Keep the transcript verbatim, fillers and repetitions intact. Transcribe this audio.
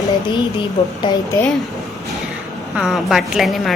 ఇది బుట్ట అయితే బట్టలన్నీ.